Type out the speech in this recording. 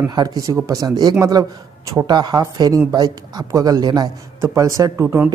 हर किसी को पसंद है। एक मतलब छोटा half fairing bike आपको अगर लेना है तो पल्सर 220।